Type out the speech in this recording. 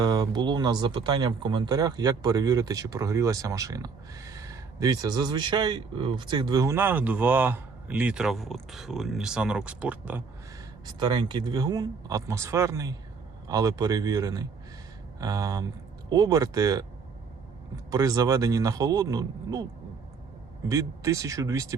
Було у нас запитання в коментарях, як перевірити, чи прогрілася машина. Дивіться, зазвичай в цих двигунах 2 літра, от Nissan Rogue Sport, да, старенький двигун, атмосферний, але перевірений. Оберти при заведенні на холодну, ну, від 1200.